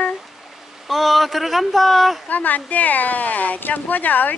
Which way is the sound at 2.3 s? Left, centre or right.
Left.